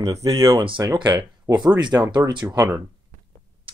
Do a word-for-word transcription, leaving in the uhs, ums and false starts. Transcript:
The video and saying, okay, well, if Rudy's down thirty-two hundred,